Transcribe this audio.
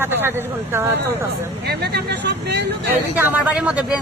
27-28 ঘন্টা চলতেছে। এইদিকে আমার বাড়ির মধ্যে।